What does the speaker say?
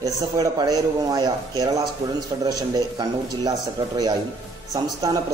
SFIയുടെ പഴയ രൂപമായ കേരള സ്റ്റുഡൻസ് ഫെഡറേഷന്റെ കണ്ണൂർ ജില്ലാ സെക്രട്ടറിയായും സംസ്ഥാന